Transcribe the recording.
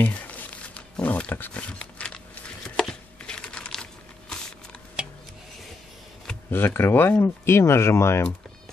Ну, вот так скажем. Закрываем и нажимаем.